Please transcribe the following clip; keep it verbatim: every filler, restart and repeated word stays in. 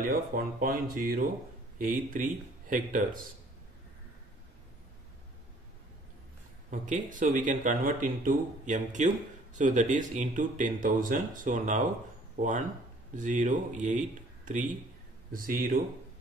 Of one point zero eight three hectares. Okay, so we can convert into m cube, so that is into ten thousand. So now one zero eight three zero.